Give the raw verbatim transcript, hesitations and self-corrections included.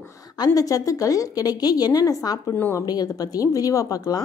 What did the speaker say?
அந்த சத்துக்கள் கிடைக்க என்னென்ன சாப்பிடணும் அப்படிங்கிறத பற்றியும் விரிவாக பார்க்கலாம்.